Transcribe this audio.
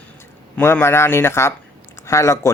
เมื่อมาหน้านี้นะครับ ให้เรากด